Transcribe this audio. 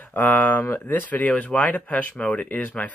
This video is why Depeche Mode is my